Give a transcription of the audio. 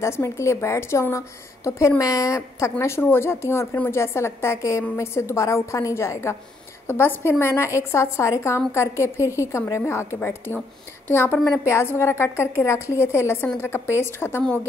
10 minute के लिए बैठ जाऊँ ना तो फिर मैं थकना शुरू हो जाती हूँ और फिर मुझे ऐसा लगता है कि मुझसे दोबारा उठा नहीं जाएगा। तो बस फिर मैं ना एक साथ सारे काम करके फिर ही कमरे में आके बैठती हूँ। तो यहाँ पर मैंने प्याज वगैरह कट करके रख लिए थे, लहसुन अदरक का पेस्ट ख़त्म हो गया।